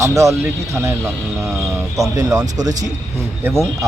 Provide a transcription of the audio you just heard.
আমরা অলরেডি থানায় complain launch করেছি এবং।